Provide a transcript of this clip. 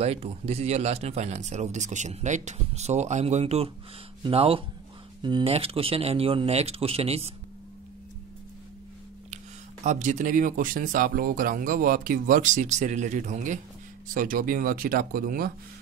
By 2. This is your last and final answer of this question, right? So I am going to now next question, and your next question is, अब जितने भी मैं questions आप लोगों को कराऊंगा वो आपकी वर्कशीट से रिलेटेड होंगे। सो जो भी मैं वर्कशीट आपको दूंगा।